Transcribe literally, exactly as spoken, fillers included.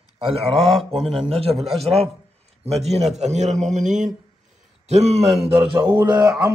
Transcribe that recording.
العراق ومن النجف الأشرف مدينة أمير المؤمنين. تمن درجة أولى.